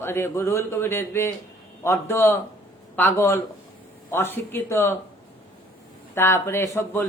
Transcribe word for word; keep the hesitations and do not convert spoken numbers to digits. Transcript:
রুহুল কবির রিজভী অর্ধ পাগল, অশিক্ষিত, তারপরে এসব।